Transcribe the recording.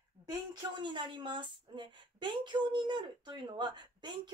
勉強になります。ね、勉強になるというのは、勉強